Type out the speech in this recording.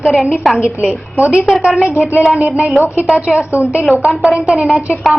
यांनी सांगितले. मोदी सरकारने घेतलेला निर्णय लोकहिताचे असून ते लोकांपर्यंत नेण्याचे काम.